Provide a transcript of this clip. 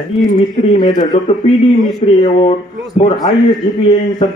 D. Mistry Medal, Dr. P.D. Mistry Award for highest GPA in